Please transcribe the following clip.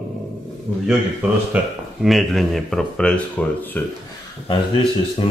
В йоге просто медленнее происходит все это. А здесь, если